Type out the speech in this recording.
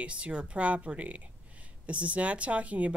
Your property. This is not talking about